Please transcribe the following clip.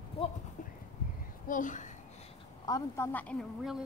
What? Well, I haven't done that in a really